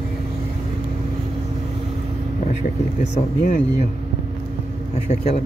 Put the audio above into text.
Eu acho que aquele pessoal bem ali, ó. Acho que aquela